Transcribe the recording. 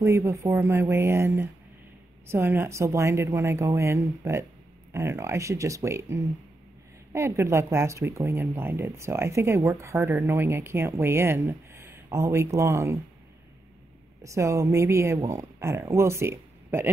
Before my weigh-in, so I'm not so blinded when I go in, but I don't know, I should just wait. And I had good luck last week going in blinded, so I think I work harder knowing I can't weigh in all week long. So maybe I won't. I don't know. We'll see. But